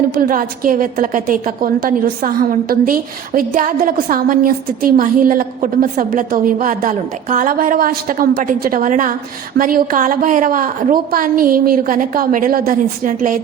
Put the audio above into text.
నిపుణులు, రాజకీయవేత్తలకైతే ఇక కొంత నిరుత్సాహం ఉంటుంది. విద్యార్థులకు సామాన్య స్థితి, మహిళలకు కుటుంబ సభ్యులతో వివాదాలు ఉంటాయి. కాలభైరవాష్టకం పఠించడం వలన మరియు కాలభైరవ రూపాన్ని మీరు కనుక మెడలో ధరించినట్లయితే.